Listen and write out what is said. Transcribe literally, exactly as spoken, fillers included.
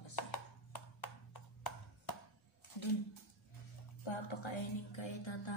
Kasi dun, papakainin kay tata.